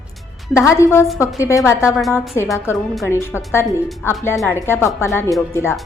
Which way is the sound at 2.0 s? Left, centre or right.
Centre.